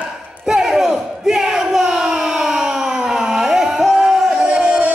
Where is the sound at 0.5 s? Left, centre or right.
Centre.